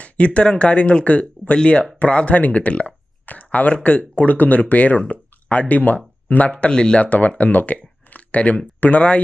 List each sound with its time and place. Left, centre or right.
0.0 s speech: left
6.5 s speech: left
7.0 s speech: left